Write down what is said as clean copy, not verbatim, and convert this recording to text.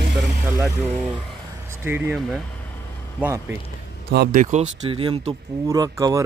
धर्मशाला जो स्टेडियम है वहाँ पे। तो आप देखो स्टेडियम तो पूरा कवर।